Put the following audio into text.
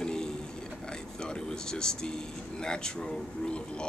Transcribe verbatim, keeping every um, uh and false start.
I thought it was just the natural rule of law.